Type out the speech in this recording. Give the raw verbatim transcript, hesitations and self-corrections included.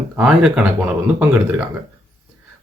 ஆயிரக்கணக்கானோர் வந்து பங்கெடுத்திருக்காங்க.